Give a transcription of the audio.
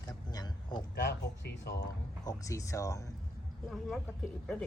กับหยัง 6 กับ 642 642 นะ มันก็ถืกแล้วเด